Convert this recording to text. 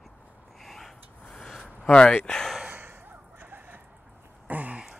All right.